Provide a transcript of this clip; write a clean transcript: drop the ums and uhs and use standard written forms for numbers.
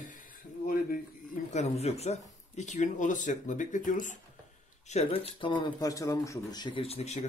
Öyle bir imkanımız yoksa 2 gün oda sıcaklığında bekletiyoruz. Şerbet tamamen parçalanmış olur. Şeker içindeki şeker.